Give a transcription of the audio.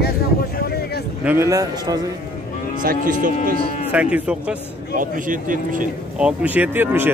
Nomerlar ishqozi? 809 809 67 77. 67 77.